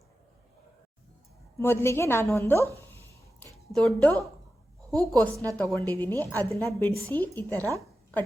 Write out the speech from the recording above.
ಮೊದಲಿಗೆ ನಾನೊಂದು ದೊಡ್ಡ ಹೂಕೋಸನ್ನ ತೊಗೊಂಡಿದ್ದೀನಿ. ಅದನ್ನು ಬಿಡಿಸಿ ಈ ಥರ.